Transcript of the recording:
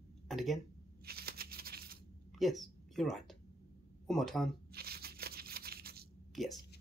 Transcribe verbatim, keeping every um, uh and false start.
And again. Yes, you're right. One more time. Yes.